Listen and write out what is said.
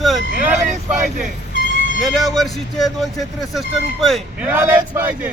मिळालीच पाहिजे. गेल्या वर्षीचे 263 रुपये मिळालेच पाहिजे.